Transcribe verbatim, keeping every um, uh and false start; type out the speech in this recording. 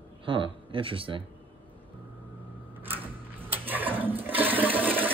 Huh, interesting.